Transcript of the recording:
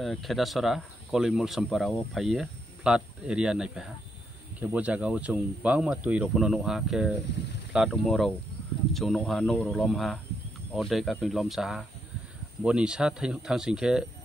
Khedasora Koloi Molsompara o phaiye flood area naiphaiha. Khe bo jaga o chwng bangma twi rok phano nukha, khe flood omo rok chwng nukha, nok rok lomha, ordek akoi lomsaha. Boni sa thangsing khe.